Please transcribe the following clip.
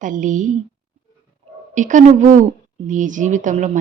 తల్లి, ఇక నువ్వు నీ జీవితంలో.